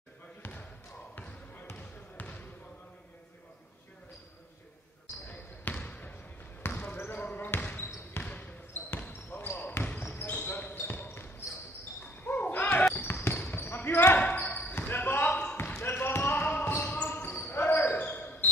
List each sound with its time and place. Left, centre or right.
0.4 s basketball bounce: left
1.8 s trickle: left
5.3 s trickle: left
6.8 s basketball bounce: left
8.2 s trickle: left
9.5 s basketball bounce: left
13.0 s basketball bounce: left
13.3 s basketball bounce: left
14.5 s basketball bounce: left